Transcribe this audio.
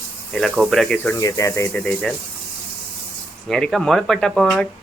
याला खोबरं किसून घेते आता इथे तेजल. निहारिका, मळ पटापट.